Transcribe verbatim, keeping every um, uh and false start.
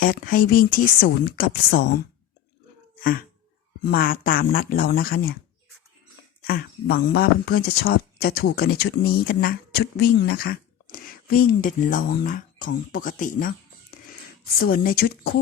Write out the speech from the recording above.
แอดให้วิ่งที่ศูนย์กับสอง อ่ะ มาตามนัดเรานะคะเนี่ย อ่ะหวังว่าเพื่อนๆจะชอบจะถูกกันในชุดนี้กันนะ ชุดวิ่งนะคะ วิ่งเด่นรองนะ ของปกติเนาะ ส่วนในชุดคู่